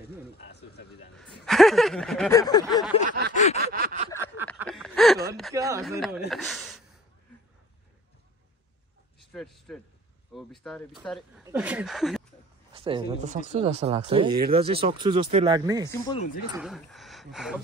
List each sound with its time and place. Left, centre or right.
0.5 s speech: left
1.4 s speech: centre
3.1 s a sound: right
4.6 s a sound: centre
5.5 s speech: centre
9.2 s speech: centre
12.7 s speech: centre
15.8 s speech: centre